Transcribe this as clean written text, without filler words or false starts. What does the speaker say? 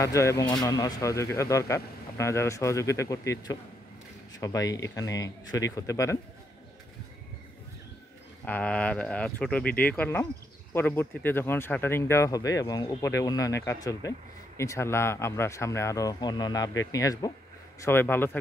সাহায্য এবং অন্যান্য সহযোগিতা দরকার। আপনারা যারা সহযোগিতা করতে ইচ্ছুক সবাই এখানে শরিক হতে পারেন। আর ছোট ভিডিও করলাম, পরবর্তীতে যখন শাটারিং দেওয়া হবে এবং উপরে উন্নয়নের কাজ চলবে ইনশাল্লাহ আমরা সামনে আরও অন্য অন্য আপডেট নিয়ে আসবো। সবাই ভালো থাকবেন।